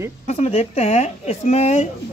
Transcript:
इसमें देखते हैं, इसमें।